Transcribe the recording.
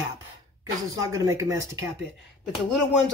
Because it's not going to make a mess to cap it. But the little ones